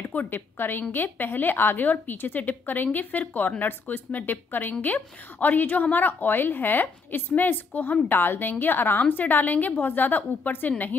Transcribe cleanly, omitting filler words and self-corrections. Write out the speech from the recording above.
को डिप करेंगे, पहले आगे और पीछे से डिप करेंगे, फिर कॉर्नर्स को इसमें डिप करेंगे। और ये जो हमारा ऑयल है इसमें इसको हम डाल देंगे, आराम से डालेंगे, बहुत ज़्यादा ऊपर से नहीं।